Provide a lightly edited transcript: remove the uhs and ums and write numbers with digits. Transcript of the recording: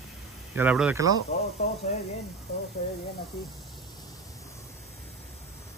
¿Ya la abro de aquel lado? Todo se ve bien, todo se ve bien aquí.